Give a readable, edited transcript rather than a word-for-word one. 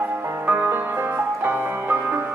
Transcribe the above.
(no speech)